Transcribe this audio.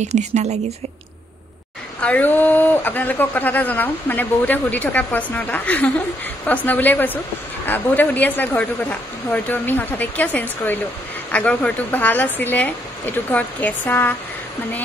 নিচিনা লাগিছে। আৰু আপোনালোকক কথা এটা জনাওঁ, মানে বহুতে সুধি থকা প্ৰশ্ন এটা, প্ৰশ্ন বুলিয়ে কৈছোঁ, বহুতে সুধি আছিলে ঘৰটোৰ কথা। ঘৰটো আমি হঠাতে কিয় চেঞ্জ কৰিলোঁ? আগৰ ঘৰটো ভাল আছিলে, এইটো ঘৰ কেঁচা মানে।